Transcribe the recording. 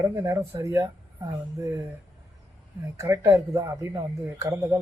பிறந்த நேரம் சரியாக வந்து கரெக்டாக இருக்குதா அப்படின்னு நான் வந்து கடந்த கால.